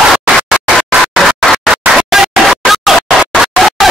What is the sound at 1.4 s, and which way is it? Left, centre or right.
Scratching, centre.